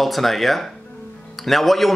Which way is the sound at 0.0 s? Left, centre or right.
Centre.